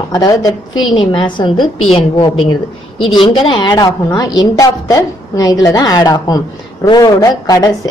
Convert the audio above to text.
அதாவது that field name as வந்து B&O அப்படிங்கிறது. இது எங்கே தான் ஆட் ஆகும்னா end of the இதில் தான் ஆட் ஆகும். ரோவோட கடைசி.